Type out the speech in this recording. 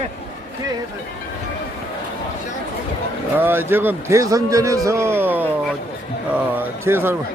아, 지금 대성전에서 제사를.